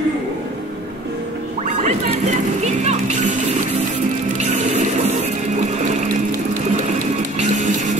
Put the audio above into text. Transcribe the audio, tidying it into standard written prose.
スーパークラックヒット。